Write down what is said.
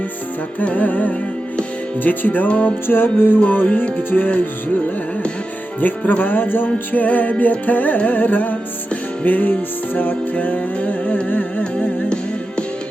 Miejsca te, gdzie ci dobrze było i gdzie źle, niech prowadzą ciebie teraz miejsca te.